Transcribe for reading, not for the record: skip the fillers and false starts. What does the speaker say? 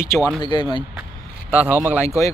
ជន់ស្អីគេមិញតោះត្រូវមកកន្លែងអង្គុយ។